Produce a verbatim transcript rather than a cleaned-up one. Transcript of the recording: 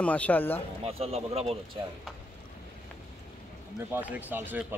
माशाअल्लाह। माशाअल्लाह बकरा बहुत अच्छा है, अपने पास एक साल से।